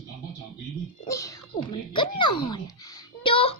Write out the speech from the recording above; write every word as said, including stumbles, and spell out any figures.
นี่โอ้มันก็นอน ดู